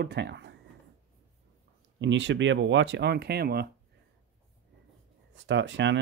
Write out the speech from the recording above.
Town. And you should be able to watch it on camera. Start shining.